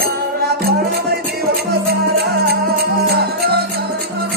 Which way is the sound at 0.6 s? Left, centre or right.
Right.